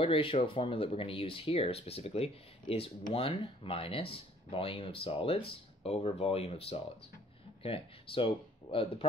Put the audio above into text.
Void ratio formula that we're going to use here specifically is 1 minus volume of solids over volume of solids. Okay, so the